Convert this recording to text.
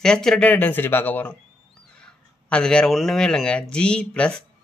Saturated density பார்க்க போகிறோம். அது வேறு ஒன்றுமே இல்லைங்க, ஜி ப்ளஸ்.